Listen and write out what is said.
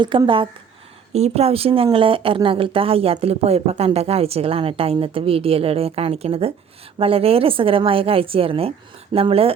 Welcome back. ഈ പ്രാവശ്യം ഞങ്ങൾ എറണാകുളത്തെ ഹയ്യാത്തിൽ പോയപ്പോൾ കണ്ട കാഴ്ചകളാണ് കേട്ടോ ഇന്നത്തെ വീഡിയോയിലൂടെ കാണിക്കുന്നത്. വളരെ രസകരമായ കാഴ്ചയായിരുന്നേ. നമ്മൾ